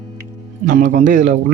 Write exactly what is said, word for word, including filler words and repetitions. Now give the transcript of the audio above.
நம்மளுக்கு வந்து இதில் உள்ள.